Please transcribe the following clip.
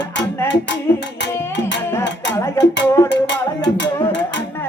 அன்னைக்கு, நல்ல களையத்தோடு வளையத்தோடு.